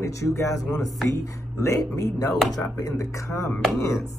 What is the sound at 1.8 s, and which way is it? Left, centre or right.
A man's voice, left.